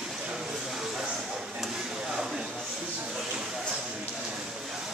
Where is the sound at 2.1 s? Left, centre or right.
Centre.